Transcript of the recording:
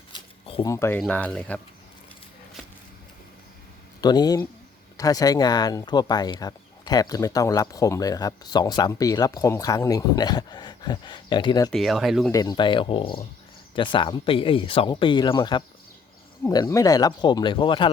คุ้มไปนานเลยครับ ตัวนี้ถ้าใช้งานทั่วไปครับ แทบจะไม่ต้องรับคมเลยนะครับ2-3 ปีรับคมครั้งหนึ่งนะ อย่างที่นาตีเอาให้ลุงเด่นไปโอ้โหจะ3 ปีเอ้ย2 ปีแล้วมั้งครับ เหมือนไม่ได้รับคมเลยเพราะว่าถ้า